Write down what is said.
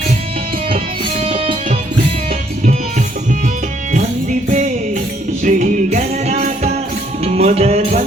ವಂದಿಪೆ ಶ್ರೀ ಗಣನಾಥ ಮೊದಲ.